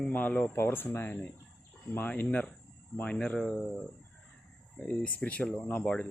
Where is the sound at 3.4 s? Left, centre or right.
Centre.